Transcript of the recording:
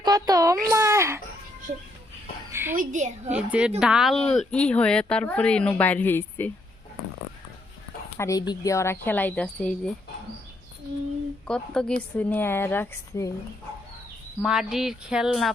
কত আম্মা, এই যে ডাল ই হয়ে তারপরে ইনু বাইর হয়েছে। আর এই দিক দিয়ে ওরা খেলাইতেছে, এই যে কত কিছু নিয়ে রাখছে, মাটির খেলনা।